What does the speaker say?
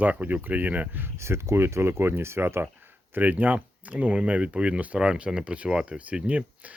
Заході України святкують Великодні свята 3 дня. Ну, і ми, відповідно, стараємося не працювати в ці дні.